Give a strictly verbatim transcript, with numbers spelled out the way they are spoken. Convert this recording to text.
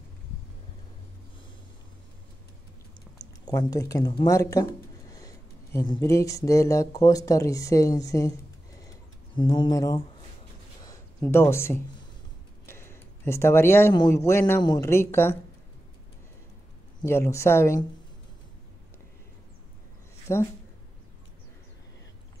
¿Cuánto es que nos marca el Brix de la costarricense número doce? Esta variedad es muy buena, muy rica, ya lo saben. ¿Está?